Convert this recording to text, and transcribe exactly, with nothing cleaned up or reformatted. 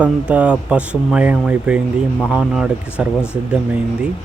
అంతా పసుమయం అయిపోయింది. మహానాడుకి సర్వసిద్ధమైంది.